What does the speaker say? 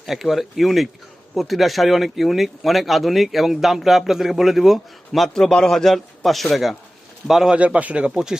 একেবারে ইউনিক, প্রতিটা শাড়ি অনেক ইউনিক, অনেক আধুনিক। এবং দামটা আপনাদেরকে বলে দিব মাত্র 12,500 টাকা, 12,500 টাকা, 25।